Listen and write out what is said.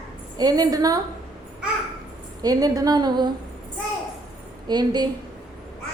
ఏం తింటున్నావు? ఏం తింటున్నావు నువ్వు? ఏంటి?